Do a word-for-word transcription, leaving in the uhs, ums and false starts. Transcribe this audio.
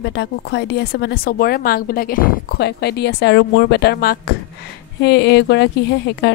বেটাকো খুৱাই দি আছে, মানে চবৰে মাকবিলাকে খুৱাই খুৱাই দি আছে আৰু মোৰ বেটাৰ মাক সেই এইগৰাকীহে, সেইকাৰণে।